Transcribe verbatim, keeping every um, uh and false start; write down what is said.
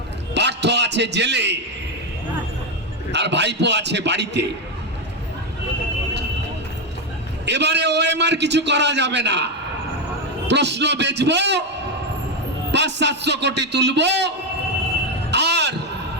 পার্থ আছে জেলে আর ভাইপো আছে বাড়িতে। এবারে ওএমআর কিছু করা যাবে না, প্রশ্ন বেচবো, পাঁচ সাতশো কোটি তুলবো আর।